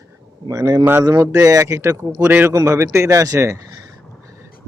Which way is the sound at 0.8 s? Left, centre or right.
Right.